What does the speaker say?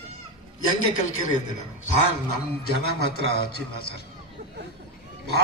ಹೆಂಗೆ ಕಲ್ಕೆರೆ ಅಂದೆ ನಾನು. ಸಾರ್, ನಮ್ಮ ಜನ ಮಾತ್ರ ಚಿನ್ನ ಸರ್.